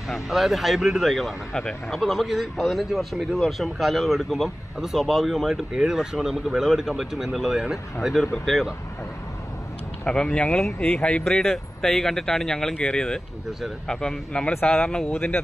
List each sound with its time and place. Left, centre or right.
0.1 s a man's voice: centre
1.5 s speech: centre
1.9 s a man's voice: centre
10.0 s speech: centre
11.2 s speech: centre